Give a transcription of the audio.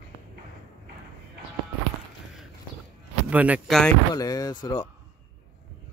ဘယ်နှကိုင်းထွက်လဲဆိုတော့။